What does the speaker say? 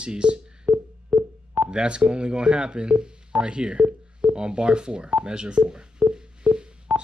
That's only going to happen right here on bar 4, measure 4.